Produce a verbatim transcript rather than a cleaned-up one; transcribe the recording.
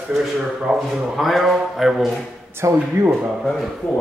Fair share of problems in Ohio. I will tell you about that in a full